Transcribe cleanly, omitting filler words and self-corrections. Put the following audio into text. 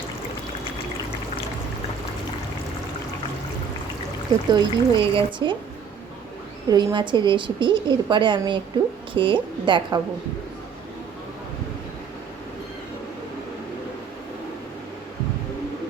তো তৈরি হয়ে গেছে রুই মাছের রেসিপি। এরপরে আমি একটু খেয়ে দেখাবো।